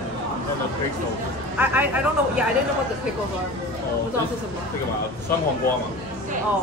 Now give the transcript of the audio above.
And the pickles. I don't know. Yeah, I didn't know what the pickles are. 不知道是什么。这个嘛，酸黄瓜嘛。哦。